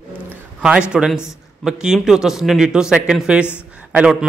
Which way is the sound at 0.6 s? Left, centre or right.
Centre.